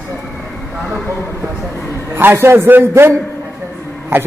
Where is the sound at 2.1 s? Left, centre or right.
Right.